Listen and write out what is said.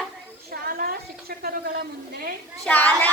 ಶಾಲಾ ಶಿಕ್ಷಕರುಗಳ ಮುಂದೆ. ಶಾಲಾ.